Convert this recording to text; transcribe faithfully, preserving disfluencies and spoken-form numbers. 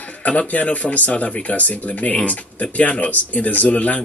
Amapiano from South Africa simply means mm. the pianos in the Zulu language.